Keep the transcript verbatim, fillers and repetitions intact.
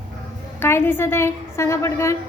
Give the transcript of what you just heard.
काय दिसत आहे सांगा पटकन.